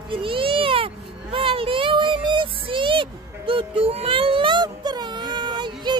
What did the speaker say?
Alegria! Valeu, MC Dudu Malandragem.